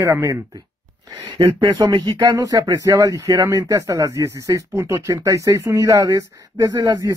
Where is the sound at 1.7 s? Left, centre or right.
Right.